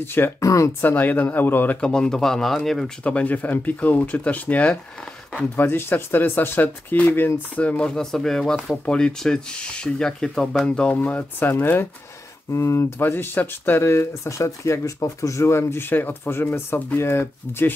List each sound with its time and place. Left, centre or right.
0.0 s speech: left
0.4 s speech: left
0.7 s speech: left
1.8 s speech: centre
3.0 s speech: centre
7.5 s speech: centre
11.0 s speech: left
12.5 s speech: left